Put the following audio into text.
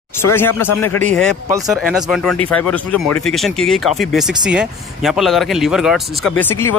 So guys, यहाँ अपने सामने खड़ी है पल्सर NS 125 और इसमें जो मॉडिफिकेशन की गई काफ़ी बेसिक सी है। यहाँ पर लगा रखे लीवर गार्ड्स, इसका बेसिकली।